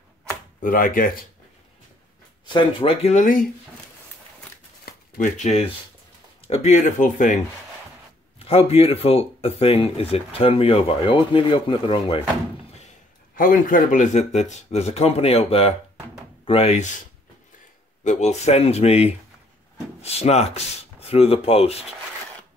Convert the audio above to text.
That I get sent regularly, which is a beautiful thing. How beautiful a thing is it? Turn me over. I always nearly open it the wrong way. How incredible is it that there's a company out there, Graze, that will send me snacks through the post.